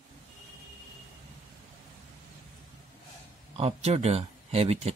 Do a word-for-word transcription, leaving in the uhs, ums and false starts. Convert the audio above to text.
After the habitat.